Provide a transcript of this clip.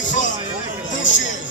Bušije.